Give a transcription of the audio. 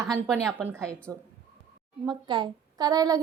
लहानपणी आपण खायचो. मग काय करायला.